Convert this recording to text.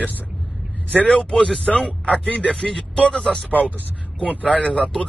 Serei oposição a quem defende todas as pautas contrárias a todas.